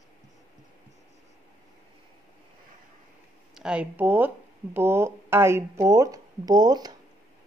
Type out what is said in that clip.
I bought both.